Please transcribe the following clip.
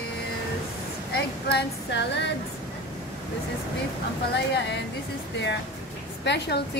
Is eggplant salad. This is beef ampalaya, and this is their specialty.